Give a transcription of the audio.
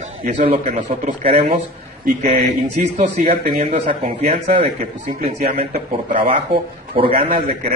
Y eso es lo que nosotros queremos y que, insisto, sigan teniendo esa confianza de que pues, simple y sencillamente por trabajo, por ganas de querer.